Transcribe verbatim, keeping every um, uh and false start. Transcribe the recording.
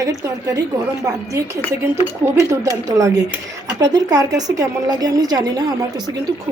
তরকারি গরম ভাত দিয়ে খেতে কিন্তু খুবই দুর্দান্ত লাগে। আপনাদের কার কাছে কেমন লাগে আমি জানি না, আমার কাছে কিন্তু খুব।